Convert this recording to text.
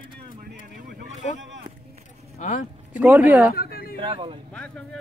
ہاں؟ سکور کیا ہے؟ 3 بالاں۔